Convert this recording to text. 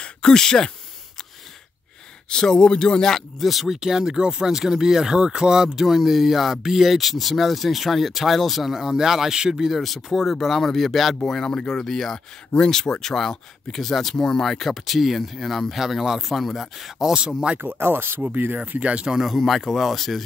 Couche. So we'll be doing that this weekend. The girlfriend's going to be at her club doing the BH and some other things, trying to get titles on that. I should be there to support her, but I'm going to be a bad boy, and I'm going to go to the ring sport trial because that's more my cup of tea, and I'm having a lot of fun with that. Also, Michael Ellis will be there. If you guys don't know who Michael Ellis is,